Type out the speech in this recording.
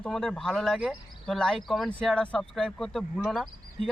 তোমাদের ভালো লাগে তো like, comment, share আর সাবস্ক্রাইব করতে ভুলো না, ঠিক।